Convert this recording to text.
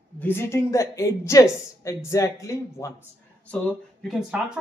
Visiting the edges exactly once. So you can start from